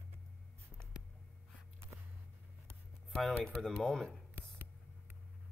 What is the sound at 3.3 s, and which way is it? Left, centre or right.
Speech, centre.